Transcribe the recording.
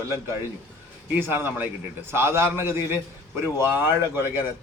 കൊല്ലം കഴിഞ്ഞു ഈ സാധനം നമ്മളെ കിട്ടിയിട്ട്. സാധാരണഗതിയിൽ ഒരു വാഴ കുലയ്ക്കാൻ